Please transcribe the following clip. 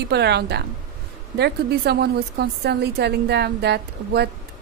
People around them. There could be someone who is constantly telling them that what